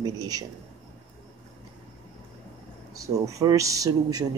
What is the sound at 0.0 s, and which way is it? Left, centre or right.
Speech, centre.